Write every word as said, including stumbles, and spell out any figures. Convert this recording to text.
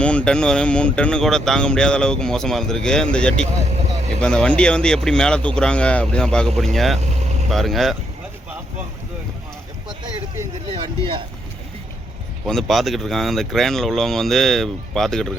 மூணு டன் வரும். மூணு டன்னு கூட தாங்க முடியாத அளவுக்கு மோசமாக இருந்திருக்கு இந்த ஜட்டி. இப்போ அந்த வண்டியை வந்து எப்படி மேலே தூக்குறாங்க அப்படி தான் பார்க்க போகிறீங்க, பாருங்கள். எப்பத்தான் எடுப்பேன்னு தெரியல வண்டியை. இப்போ வந்து பார்த்துக்கிட்டு இருக்காங்க. இந்த கிரேனில் உள்ளவங்க வந்து பார்த்துக்கிட்டு இருக்காங்க.